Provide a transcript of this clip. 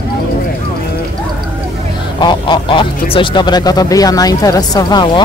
O, o, o, tu coś dobrego to by Jana interesowało.